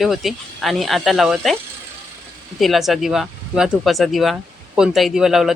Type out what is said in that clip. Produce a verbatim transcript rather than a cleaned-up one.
होते आणि आता लावत आहे तेलाचा दिवा किंवा तुपाचा दिवा, कोणताही दिवा लावला.